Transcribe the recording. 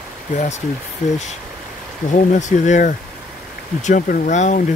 Bastard fish. The whole mess you there. You're jumping around.